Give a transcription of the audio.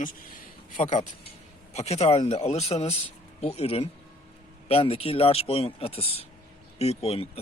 Fakat paket halinde alırsanız bu ürün bendeki large boy mıknatıs, büyük boy mıknatıs.